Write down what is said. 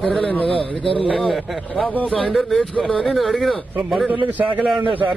తిరగలేను కదా అధికారులు. సో ఆయన దగ్గర నేర్చుకుందామని నేను అడిగినా. మంత్రులకు శాఖలే ఉన్నాయి సార్.